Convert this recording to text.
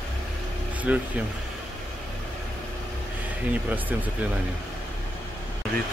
С легким и непростым заклинанием. Вид.